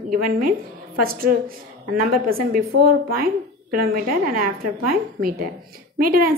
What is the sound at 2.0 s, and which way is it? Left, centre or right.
Speech, right.